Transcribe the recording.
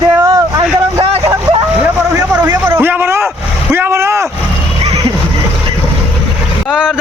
আমি গেলাম গা, গেলাম গা। হুইয়া পড়ো, হুইয়া পড়ো, হুইয়া পড়ো, হুইয়া পড়ো, হুইয়া পড়ো। আর।